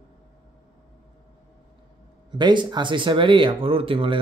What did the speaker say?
¿Veis? Así se vería. Por último le